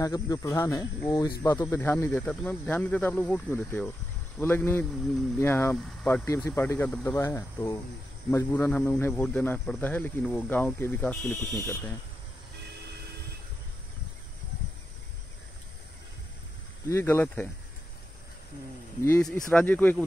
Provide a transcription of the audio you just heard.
यहाँ का जो प्रधान है वो इस बातों पे ध्यान नहीं देता। तो मैं ध्यान नहीं देता, आप लोग वोट क्यों देते हो? बोला कि नहीं, यहाँ party TMC party का दबदबा है तो मजबूरन हमें उन्हें वोट देना पड़ता है, लेकिन वो गांव के विकास के लिए कुछ नहीं करते हैं। ये गलत है। ये इस राज्य को एक।